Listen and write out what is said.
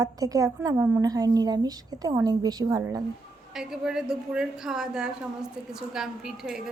থেকে এখন আমার মনে হয় নিরামিষ খেতে অনেক বেশি ভালো লাগে। একেবারে দুপুরের খাওয়া দাওয়া সমস্ত কিছু কমপ্লিট হয়ে গেছে।